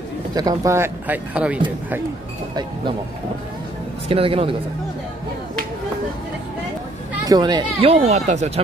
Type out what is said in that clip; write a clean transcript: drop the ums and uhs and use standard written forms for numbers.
じゃあ乾杯。はい、ハロウィンです。はい。はい、どうも。好きなだけ飲んでください。今日はね、4本あったんですよ。